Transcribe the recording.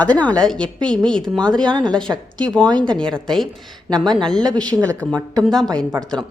அதனால் எப்பயுமே இது மாதிரியான நல்ல சக்தி வாய்ந்த நேரத்தை நம்ம நல்ல விஷயங்களுக்கு மட்டும்தான் பயன்படுத்தணும்.